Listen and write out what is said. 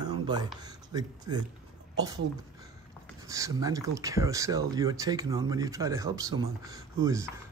By the awful semantical carousel you are taken on when you try to help someone who is